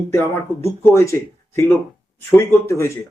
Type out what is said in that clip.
আমার খুব দুঃখ হয়েছে, সেগুলো সই করতে হয়েছে।